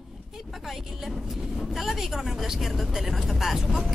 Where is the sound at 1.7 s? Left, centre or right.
Centre.